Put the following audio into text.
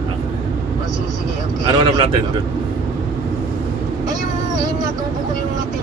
O, sige, sige, okay. Ano hanap natin doon? Eh, yung adobo ko yung.